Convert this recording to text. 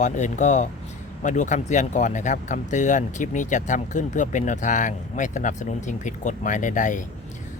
ก่อนอื่นก็ มาดูคำเตือนก่อนนะครับคำเตือนคลิปนี้จะทำขึ้นเพื่อเป็นแนวทาง ไม่สนับสนุนสิ่งผิดกฎหมายใดๆ